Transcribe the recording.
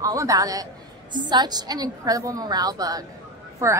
All about it. Such an incredible morale book for